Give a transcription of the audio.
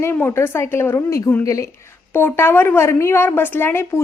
मोटरसायकलवरून निघून गेले. पोटावर वर्मीवार बसल्याने.